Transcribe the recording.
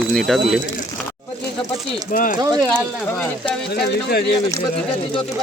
ની ઢગલી. 25 25 26 27 28 29 32 33 34.